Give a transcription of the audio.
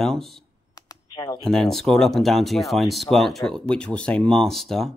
And then scroll up and down till you find Squelch, which will say master.